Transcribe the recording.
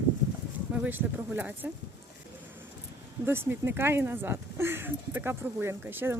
Ми вийшли прогулятися до смітника і назад. Така прогулянка. Ще.